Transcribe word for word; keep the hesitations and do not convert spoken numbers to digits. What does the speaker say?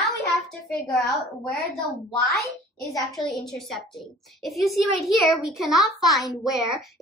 Now we have to figure out where the y is actually intercepting. If you see right here, we cannot find where